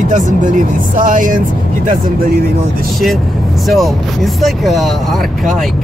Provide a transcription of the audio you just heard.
He doesn't believe in science, he doesn't believe in all this shit. So it's like a archaic.